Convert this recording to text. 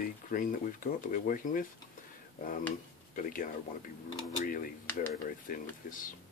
The green that we've got, that we're working with. But again, I want to be really very, very thin with this.